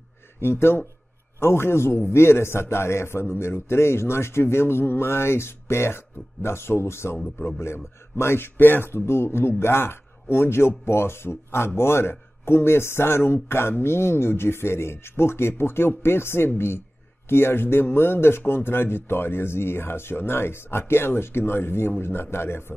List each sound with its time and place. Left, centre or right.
0.4 s a man's voice: left